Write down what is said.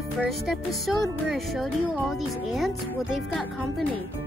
First episode where I showed you all these ants, well, they've got company.